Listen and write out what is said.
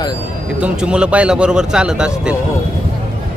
हे तुमची मुलं बैला बरोबर चालत असतील. हो.